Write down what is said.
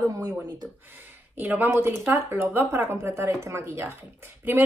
Muy bonito. Y los vamos a utilizar los dos para completar este maquillaje. Primero